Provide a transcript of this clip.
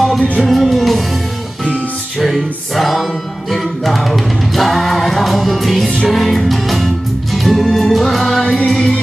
Be true. Peace train sounding loud, ride on the peace train. Ooh, I.